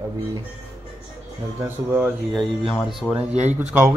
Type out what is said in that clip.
अभी मिलते हैं सुबह। और जीजा जी भी हमारे सो रहे हैं। जीजा जी कुछ कहोगे?